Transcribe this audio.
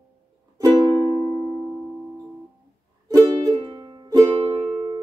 (no speech)